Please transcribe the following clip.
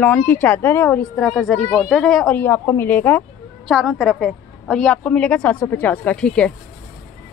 Lawn की चादर है और इस तरह का जरी बॉर्डर है और ये आपको मिलेगा चारों तरफ है और ये आपको मिलेगा 750 का, ठीक है।